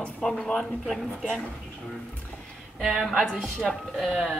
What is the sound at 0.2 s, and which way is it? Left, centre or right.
Speech, centre.